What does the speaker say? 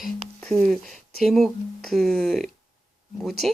그 제목 그 뭐지?